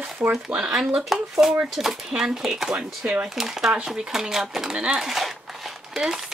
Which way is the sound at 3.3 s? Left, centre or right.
Centre.